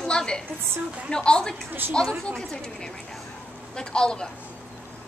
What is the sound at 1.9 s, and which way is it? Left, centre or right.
A woman's voice, centre.